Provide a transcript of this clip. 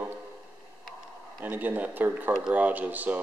And again, that third car garage is